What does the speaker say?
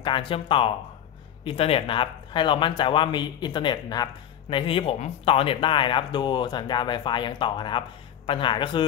การเชื่อมต่อ อินเทอร์เน็ตนะครับ ให้เรามั่นใจว่ามีอินเทอร์เน็ตนะครับ ในที่นี้ผมต่อเน็ตได้นะครับ ดูสัญญาณ Wi-Fi ยังต่อนะครับ ปัญหาก็คือ